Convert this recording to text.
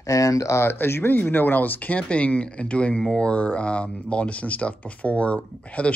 And as you many of you know, when I was camping and doing more long distance stuff before, Heather